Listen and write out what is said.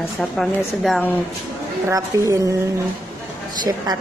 Satpamnya sedang rapiin sepat.